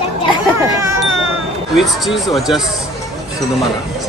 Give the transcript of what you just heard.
With cheese or just そのまま？